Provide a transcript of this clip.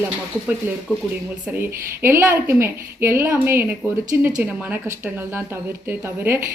இல்லாமல் குப்பத்தில் இருக்கக்கூடியவங்களும் சரி, எல்லாருக்குமே எல்லாமே எனக்கு ஒரு சின்ன சின்ன மன கஷ்டங்கள் தான் தவிர.